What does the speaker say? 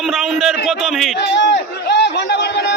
রাউন্ডের প্রথম হিট।